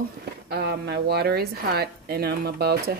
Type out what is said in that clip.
My water is hot and I'm about to